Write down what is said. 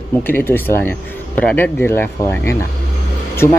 Mungkin itu istilahnya, berada di level yang enak. Cuma